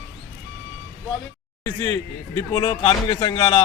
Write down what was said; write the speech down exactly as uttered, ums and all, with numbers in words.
డిపోలో కార్మిక సంఘాల.